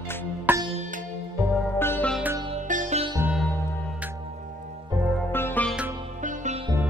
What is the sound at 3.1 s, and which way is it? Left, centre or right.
Music, centre.